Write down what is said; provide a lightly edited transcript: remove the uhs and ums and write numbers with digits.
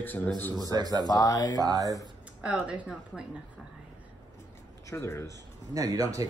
And this was a 6, that was 5. 5. Oh, there's no point in a 5. Sure there is. No, you don't take.